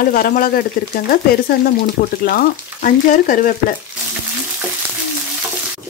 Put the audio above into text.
4 வரமிளகா எடுத்திருக்கேங்க. பெருசாக இருந்தால் 3 போட்டுக்கலாம். 5-6 கருவேப்பிலை.